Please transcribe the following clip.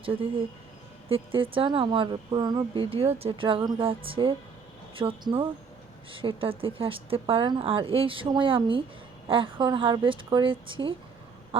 যদি দেখতে চান আমার পুরনো ভিডিও যে ড্রাগন গাছের যত্ন, সেটা দেখে আসতে পারেন। আর এই সময় আমি এখন হারভেস্ট করেছি।